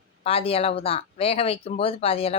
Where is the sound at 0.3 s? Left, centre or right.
Left.